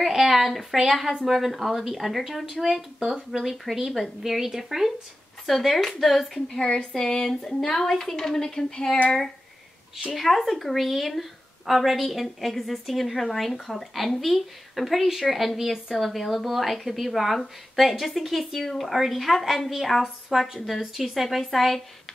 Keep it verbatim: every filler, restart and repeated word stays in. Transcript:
And Freya has more of an olivey undertone to it. Both really pretty, but very different. So there's those comparisons. Now I think I'm gonna compare. She has a green already in, existing in her line called Envy. I'm pretty sure Envy is still available. I could be wrong, but just in case you already have Envy, I'll swatch those two side by side.